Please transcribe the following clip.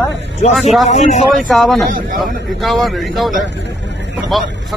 8451 है। 51 51 है।